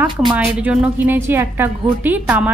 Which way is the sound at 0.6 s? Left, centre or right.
Centre.